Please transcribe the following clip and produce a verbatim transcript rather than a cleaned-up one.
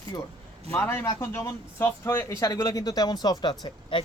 Pure মালাই মাখন যেমন soft হয়, এই শাড়িগুলো কিন্তু তেমন সফট আছে।